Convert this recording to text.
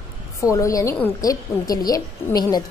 Follow यानी उनके लिए मेहनत।